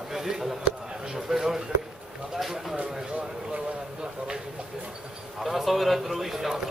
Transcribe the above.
تعال صور الدرويش.